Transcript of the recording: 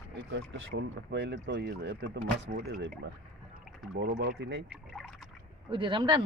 এই কয়েকটা শোল পাইলে তো ইয়ে যায়, এতে তো মাছ মরে যায় না। বড় বালতি নেই। ওই যে রামদান।